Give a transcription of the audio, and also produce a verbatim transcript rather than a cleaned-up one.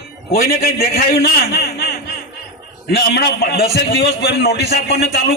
કોઈને કઈ દેખાયું ના ને હમણાં દસેક દિવસ એમ નોટિસ આપવાનું ચાલુ.